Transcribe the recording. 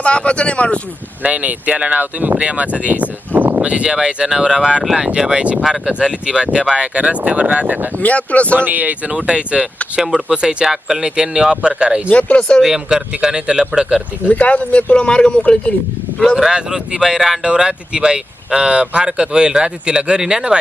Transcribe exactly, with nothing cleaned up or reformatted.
बापाचा नाही माणूस मी. नाही नाही, त्याला नाव तुम्ही प्रेमाचं द्यायचं. म्हणजे ज्या बाईचा नवरा वारला आणि ज्या बाईची फारकत झाली ती बा त्या बाया का रस्त्यावर राहत्या का? मी आज तुला सर कोणी यायचं आणि उठायचं, शंभर पुसायची अक्कल नाही, त्यांनी ऑफर करायची. मी तुला सर प्रेम करते का नाही तर लफड करते का? मी काय मी तुला मार्ग मोकळे केली तुला. मग राज रोज ती बाई रांडव राहते, ती बाई अं, फारकत होईल राहते, तिला घरी न्या ना बाई.